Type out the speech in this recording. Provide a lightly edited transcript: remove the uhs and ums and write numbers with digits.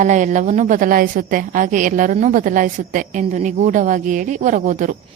ಎಲ್ಲವನ್ನೂ ಬದಲಾಯಿಸುತ್ತೆ, ಹಾಗೆ ಎಲ್ಲರನ್ನೂ ಬದಲಾಯಿಸುತ್ತೆ ಎಂದು ನಿಗೂಢವಾಗಿ ಹೇಳಿ ಹೊರಗೋದರು.